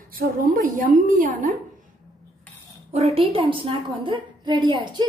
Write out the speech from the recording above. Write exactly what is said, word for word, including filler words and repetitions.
So ரொம்ப யம்மியான ஒரு tea time snack வந்து ரெடி ஆயிடுச்சு.